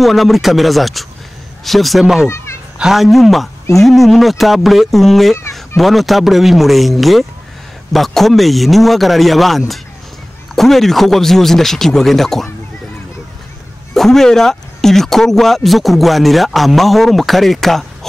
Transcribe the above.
Mubona muri kamera zacu Chef Semahoro. Hanyuma uyu ni umunotable umwe mu banotable b'Umurenge bakomeye, niwe uhagarariye abandi kubera ibikorwa by'iyo ndashikirwa agenda akora, kubera ibikorwa byo kurwanira amahoro mu karere ka.